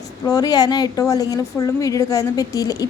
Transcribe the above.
Explore ചെയ്യാനായിട്ടോ അല്ലെങ്കിൽ ഫുള്ളും video എടുക്കാനൊന്നും പറ്റിയില്ല.